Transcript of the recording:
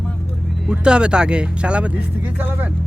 উঠতে হবে তো আগে, চালাবে। নিচ থেকেই চালাবেন?